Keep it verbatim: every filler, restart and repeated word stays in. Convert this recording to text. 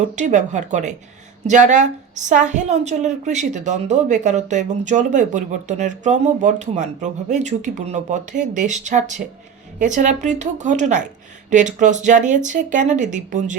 জোটটি ব্যবহার করে, যারা সাহেল অঞ্চলের কৃষিতে দ্বন্দ্ব, বেকারত্ব এবং জলবায়ু পরিবর্তনের ক্রমবর্ধমান প্রভাবে ঝুঁকিপূর্ণ পথে দেশ ছাড়ছে। এছাড়া পৃথক ঘটনায় রেড ক্রস জানিয়েছে, ক্যানারি দ্বীপপুঞ্জে।